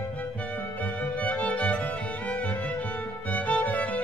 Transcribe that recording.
(no speech)